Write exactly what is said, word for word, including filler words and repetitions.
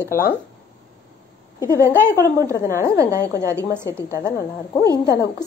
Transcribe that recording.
சேர்த்துக்கலாம். இது வெங்காய குழம்புன்றதுனால வெங்காயம் கொஞ்சம் அதிகமாக சேர்த்துக்கிட்டா தான் நல்லாயிருக்கும். இந்த அளவுக்கு.